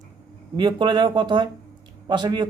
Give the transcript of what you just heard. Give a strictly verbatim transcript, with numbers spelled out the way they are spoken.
বিয়োগ করলে দেখো কত হয়। পাশে বিয়োগ।